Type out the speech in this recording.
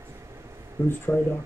Who's TriDoc?